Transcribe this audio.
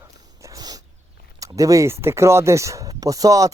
Дивись, ти крадеш посадки.